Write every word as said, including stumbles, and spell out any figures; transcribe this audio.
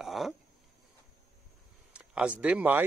Tá? As demais.